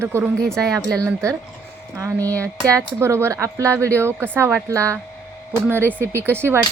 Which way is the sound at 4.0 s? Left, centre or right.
Right.